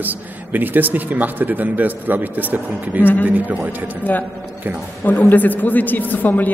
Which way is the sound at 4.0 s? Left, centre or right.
Left.